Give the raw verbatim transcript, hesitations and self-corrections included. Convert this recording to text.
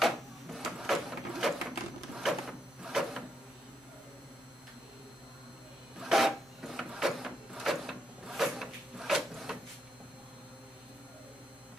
(no speech)